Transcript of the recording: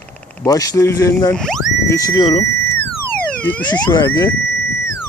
Başlığı üzerinden geçiriyorum. 73 verdi.